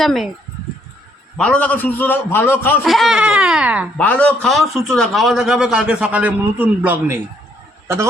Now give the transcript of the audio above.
ভালো থাকো, সুস্থ থাকো, ভালো খাও, সুস্থ থাকো। হ্যাঁ। ভালো খাও, সুস্থ থাকো। আবার দেখা হবে কালকে সকালে নতুন ব্লগ নেই। ততক্ষণ।